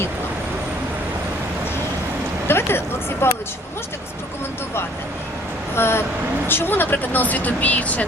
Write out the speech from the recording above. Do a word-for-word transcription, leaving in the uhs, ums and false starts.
Давайте, Олексій Павлович, ви можете якось прокоментувати? Е, Чому, наприклад, на освіту більше,